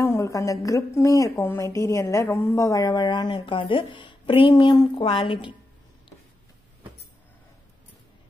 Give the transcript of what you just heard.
உங்களுக்கு அந்த க்ரிப்புமே இருக்கும் மெட்டீரியலில், ரொம்ப வழவழான்னு இருக்காது. Premium quality.